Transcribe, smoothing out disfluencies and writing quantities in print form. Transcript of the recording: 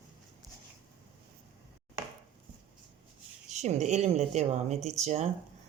Şimdi elimle devam edeceğim.